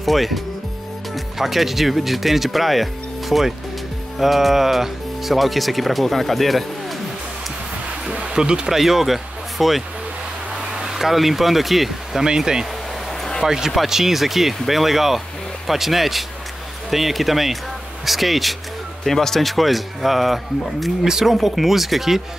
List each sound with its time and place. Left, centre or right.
0.0 s speech: centre
8.1 s a sound: right
8.6 s speech: centre
12.2 s speech: centre
21.1 s speech: centre
21.4 s speech: centre